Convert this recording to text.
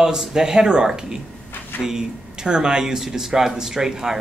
The heterarchy, the term I use to describe the straight